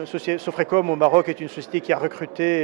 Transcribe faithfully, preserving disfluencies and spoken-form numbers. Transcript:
Sofrecom au Maroc est une société qui a recruté.